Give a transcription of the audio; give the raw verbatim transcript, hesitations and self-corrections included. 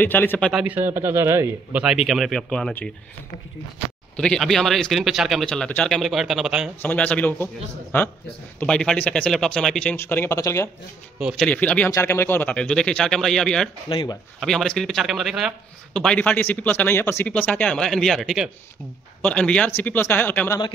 चालीस से पैंतालीस हज़ार पचास हज़ार है ये, बस I P कैमरे पे आपको आना चाहिए। तो देखिए अभी हमारे स्क्रीन पे चार कैमरे चल रहा है, तो चार कैमरे को ऐड करना बताएं, समझ में आया सभी लोगों को? हाँ, तो बाय डिफॉल्ट इसका कैसे लैपटॉप से हम I P change करेंगे पता चल गया। तो चलिए फिर अभी हम चार कैमरे को और बताते हैं। जो देखिए चार कैमरा ये अभी ऐड नहीं हुआ है, अभी हमारे स्क्रीन पे चार कैमरा देख रहे हैं आप। तो बाय डिफॉल्ट ये C P plus का नहीं है, पर C P plus का क्या है हमारा N V R है, ठीक है। पर N V R C P plus का है और कैमरा हमारा।